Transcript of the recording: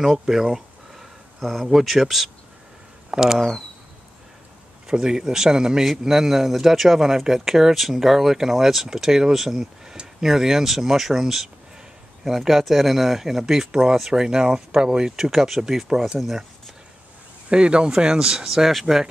Oakbarrel wood chips for the scent of the meat. And then in the Dutch oven, I've got carrots and garlic, and I'll add some potatoes and near the end some mushrooms. And I've got that in a beef broth right now, probably 2 cups of beef broth in there. Hey Dome fans, it's Ash back.